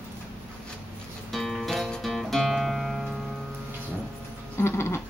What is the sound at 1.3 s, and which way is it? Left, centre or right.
Music, centre.